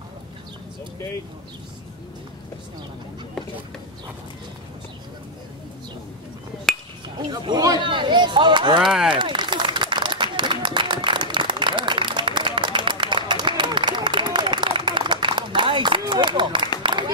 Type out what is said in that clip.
Okay. All right. Nice triple.